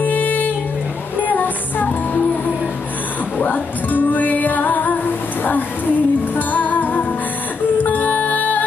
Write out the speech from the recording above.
Inilah saatnya waktu yang telah tiba.